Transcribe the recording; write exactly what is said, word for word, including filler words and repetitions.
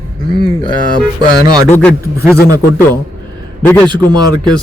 ಹ್ಮ್, ಆ, ಪ- ಏನೋ ಅಡ್ವೊಕೇಟ್ ಫೀಸನ್ನು ಕೊಟ್ಟು D K Shivakumar case.